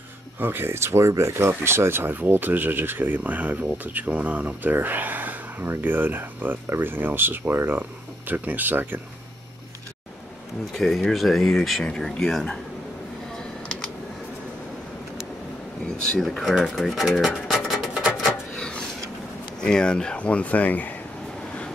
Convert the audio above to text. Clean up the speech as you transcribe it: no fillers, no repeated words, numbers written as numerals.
Okay, it's wired back up. Besides high voltage, I just gotta get my high voltage going on up there. We're good, but everything else is wired up. Took me a second. Okay, here's that heat exchanger again. You can see the crack right there. And one thing,